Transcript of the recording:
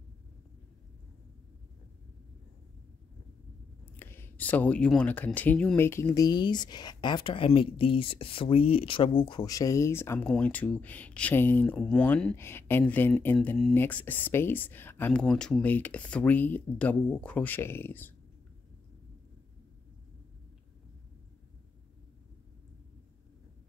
So you want to continue making these. After I make these 3 treble crochets, I'm going to chain 1, and then in the next space, I'm going to make 3 double crochets.